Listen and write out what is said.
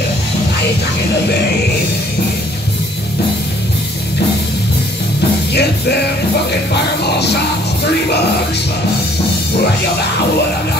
Are you talking to me? Get them fucking fireball shots, $3. Run your mouth.